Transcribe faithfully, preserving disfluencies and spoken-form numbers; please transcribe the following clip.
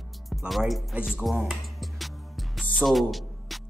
All right, let's just go home. So.